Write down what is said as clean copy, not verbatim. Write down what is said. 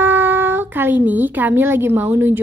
Kali ini kami lagi mau nunjukin.